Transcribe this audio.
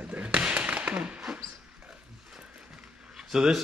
There. Oh, oops. So this